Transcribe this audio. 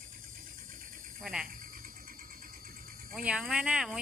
ว่าน่ะ หมูหยองมาหน้าหมู